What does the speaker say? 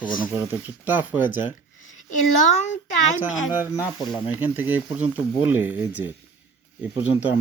বর্ণ করা তো একটু টাফ হয়ে যায়। A long time. আচ্ছা, আমরা আর না পড়লাম, এখান থেকে এই পর্যন্ত বলে, এই যে এই পর্যন্ত।